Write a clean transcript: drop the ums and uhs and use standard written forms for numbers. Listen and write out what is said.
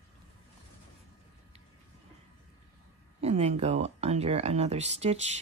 And then go under another stitch.